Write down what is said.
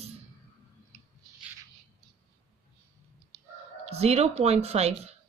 0.5.